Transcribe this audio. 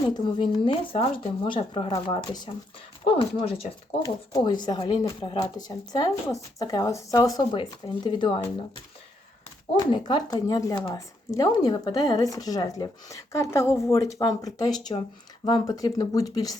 Тому він не завжди може програватися. В когось може частково, в когось взагалі не програтися. Це таке за особисте, індивідуально. Овни — карта дня для вас. Для овнів випадає рицар жезлів. Карта говорить вам про те, що вам потрібно бути більш